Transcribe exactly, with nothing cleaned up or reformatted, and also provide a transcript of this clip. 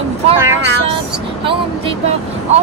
Firehouse Subs, Home Depot, all.